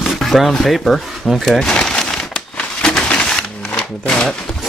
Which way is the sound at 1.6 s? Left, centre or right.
Centre.